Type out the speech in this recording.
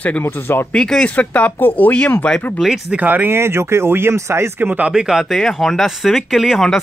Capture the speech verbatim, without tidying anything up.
Sehgal Motors dot P के इस वक्त आपको O E M wiper blades दिखा रहे हैं जो कि O E M size के मुताबिक आते हैं होंडा सिविक के लिए। होंडा।